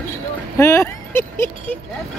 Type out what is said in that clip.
That's